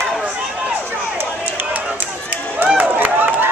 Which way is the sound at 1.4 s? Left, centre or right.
Right.